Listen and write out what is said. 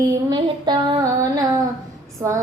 મહેતાના.